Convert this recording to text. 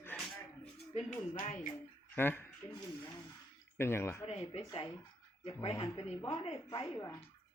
เป็นวุ่นวายเลย ฮะ เป็นวุ่นวาย เป็นหยังล่ะ บ่ได้ไปใส่อยากไปหันไปนี่บ่ได้ไปว่ะ